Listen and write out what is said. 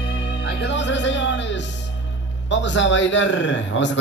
Ahí quedamos, señores. Vamos a bailar. Vamos a